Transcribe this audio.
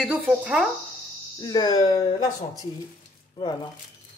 نزيدو فوقها la chantilly. Voilà.